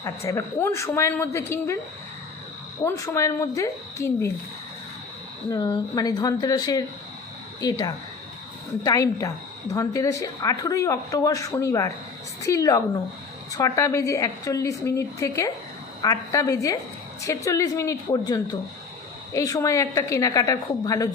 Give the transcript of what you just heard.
আচ্ছা, এবার কোন সময়ের মধ্যে কিনবেন, কোন সময়ের মধ্যে কিনবেন, মানে ধনতেরাসের এটা টাইমটা, ধনতেরাসে 18ই অক্টোবর শনিবার, স্থির লগ্ন, 6টা বেজে 41 মিনিট থেকে 8টা বেজে 46 মিনিট পর্যন্ত। এই সময় একটা কেনাকাটার খুব ভালো।